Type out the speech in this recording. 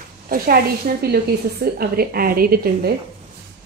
പക്ഷേ additional pillow cases അവർ add ചെയ്തിട്ടുണ്ട്.